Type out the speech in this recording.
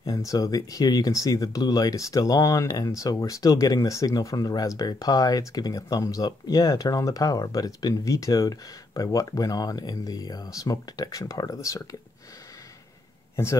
And so here you can see the blue light is still on, and so we're still getting the signal from the Raspberry Pi. It's giving a thumbs up, yeah, turn on the power, but it's been vetoed by what went on in the smoke detection part of the circuit. And so